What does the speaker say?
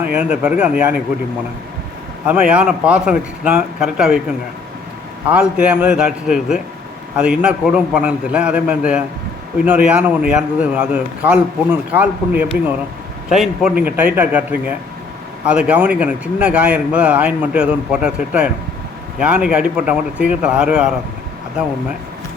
எழுந்த பிறகு அந்த யானையை கூட்டின்னு போனாங்க. அது மாதிரி யானை பாசம் வச்சுட்டுனா கரெக்டாக வைக்குங்க. ஆள் தெரியாமல் தான் இதை அடிச்சுட்டு இருக்குது. அது என்ன கொடுமை பண்ணான்னு தெரியல. அதே மாதிரி இந்த இன்னொரு யானை ஒன்று இறந்தது, அது கால் புண்ணு. கால் புண்ணு எப்படிங்க வரும்? செயின் போட்டு நீங்கள் டைட்டாக கட்டுறீங்க, அதை கவனிக்கணும். சின்ன காயம் இருக்கும்போது ஆயின்மெண்ட்டு ஏதோ ஒன்று போட்டால் செட் ஆகிடும். யானைக்கு அடிபட்டால் மட்டும் சீக்கிரத்தில் ஆறவே ஆறாதுங்க. அதுதான் உண்மை.